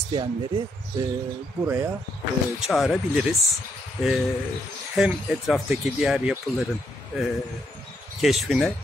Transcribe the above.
İsteyenleri buraya çağırabiliriz. Hem etraftaki diğer yapıların keşfine.